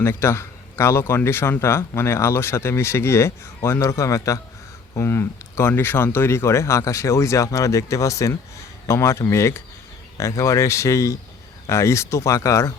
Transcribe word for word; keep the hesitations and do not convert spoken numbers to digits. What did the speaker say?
অনেকটা কালো কন্ডিশনটা মানে আলোর সাথে মিশে গিয়ে অন্যরকম একটা কন্ডিশন তৈরি করে আকাশে। ওই যে আপনারা দেখতে পাচ্ছেন জমাট মেঘ, একেবারে সেই স্তূপ আকার।